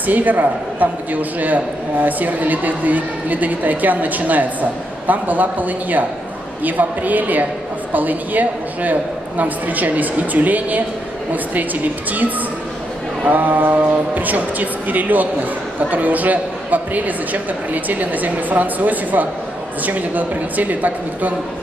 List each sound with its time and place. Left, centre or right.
0.0 s a man's voice: right